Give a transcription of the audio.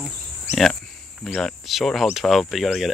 Yeah, we got short hole 12, but you got to get